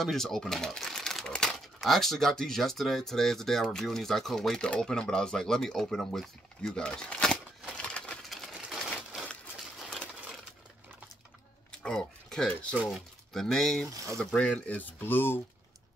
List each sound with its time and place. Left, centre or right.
0.0 s shuffling cards: centre
1.8 s speech: centre
7.7 s crushing: centre
8.8 s a sound: centre
11.8 s a sound: centre
13.3 s speech: centre
14.3 s speech: centre